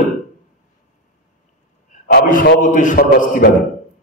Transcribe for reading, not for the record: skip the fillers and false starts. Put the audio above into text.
আমি স্বভাবতই সর্বাস্তিবাদী।